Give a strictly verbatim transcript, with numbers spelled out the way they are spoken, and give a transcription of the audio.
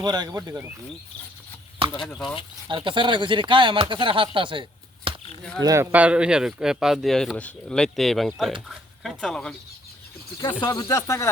আগে বড্ডি করো। আর কাসারা কইছি রে কায় আমার কাসারা হাত আছে। না, পার ইয়ার পা দিয়ে লাইতে ভাঙতে হয়। সব।